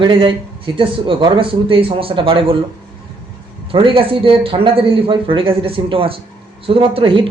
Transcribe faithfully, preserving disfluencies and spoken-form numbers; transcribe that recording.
বেড়ে যায়, শীতের গরমের শুরুতে এই সমস্যাটা বাড়ে বললো। ফ্লোরিক অ্যাসিডের ঠান্ডাতে রিলিফ হয়, ফ্লোরিক অ্যাসিডের সিমটম আছে। শুধুমাত্র হিট।